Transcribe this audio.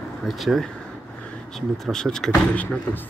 Słuchajcie, musimy troszeczkę przejść na tą